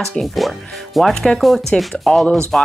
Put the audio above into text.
Asking for. WatchGecko ticked all those boxes.